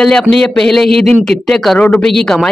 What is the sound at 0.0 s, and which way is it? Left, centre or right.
Speech, centre.